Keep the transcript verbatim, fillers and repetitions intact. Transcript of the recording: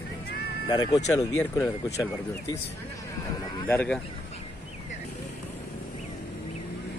La recocha de los miércoles, la recocha del barrio Ortiz, una muy larga.